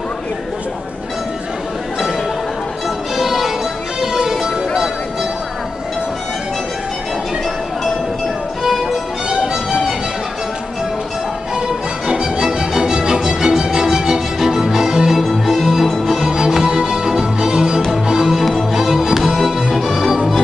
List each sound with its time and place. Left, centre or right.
3.2 s music: centre
8.6 s music: centre
12.1 s music: right
15.1 s music: centre; by 17.8 s right
18.2 s music: centre